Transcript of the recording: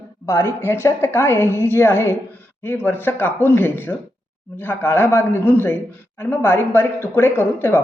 बारीक ह्याच्यात काय आहे, ही जी आहे हे वरचं कापून घ्यायचं, म्हणजे हा काळा भाग निघून जाईल आणि मग बारीक बारीक तुकडे करून ते वापरायचे.